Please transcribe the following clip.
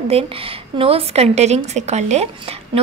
ଦେନ୍ nose କଣ୍ଟରିଂ ସେ କଲେ।